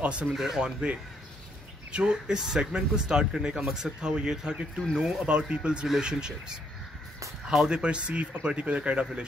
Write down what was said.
Awesome in their own way. जो इस segment को स्टार्ट करने का मकसद था, वो ये था कि to know about people's relationships, how they perceive a particular kind of.